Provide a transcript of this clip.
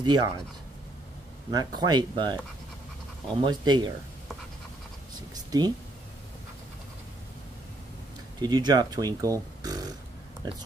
The odds. Not quite, but almost there. 60. Did you drop, Twinkle? Pfft, let's